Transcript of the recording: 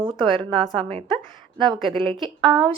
മൂത്ത് വരുന്ന ആ സമയത്ത് നമുക്കിതിലേക്ക് ആവശ്യം.